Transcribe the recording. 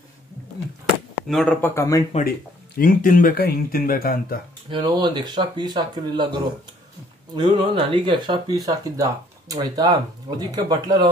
ನೋಡ್ರಪ್ಪ, ಕಮೆಂಟ್ ಮಾಡಿ, ಹಿಂಗ್ ತಿನ್ಬೇಕಾ ಹಿಂಗ್ ತಿನ್ಬೇಕಾ ಅಂತ. ಇವನು ಒಂದು ಎಕ್ಸ್ಟ್ರಾ ಪೀಸ್ ಹಾಕಿರ್ಲಿಲ್ಲ ಗುರು. ಇವನು ನನಗೆ ಎಕ್ಸ್ಟ್ರಾ ಪೀಸ್ ಹಾಕಿದ್ದ ಆಯ್ತಾ, ಅದಕ್ಕೆ ಬಟ್ಲರ್.